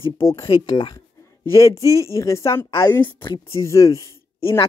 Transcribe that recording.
Hypocrites là. J'ai dit, il ressemble à une stripteaseuse. Il n'a